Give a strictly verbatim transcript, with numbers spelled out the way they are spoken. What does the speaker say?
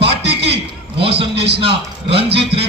పార్టీకి మోసం చేసిన రంజిత్ రెడ్డి.